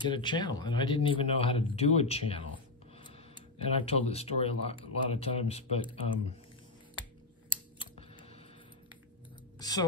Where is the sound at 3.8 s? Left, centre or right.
Left.